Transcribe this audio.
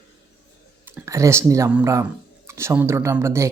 Rest নিলাম আমরা, সমুদ্রটা আমরা।